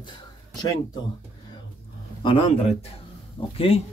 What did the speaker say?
100, 100, ok?